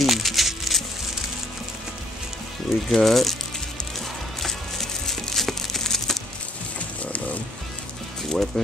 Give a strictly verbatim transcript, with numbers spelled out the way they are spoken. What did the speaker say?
We got hold on, weapon.